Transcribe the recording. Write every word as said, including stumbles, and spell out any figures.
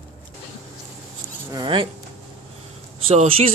Alright. So she's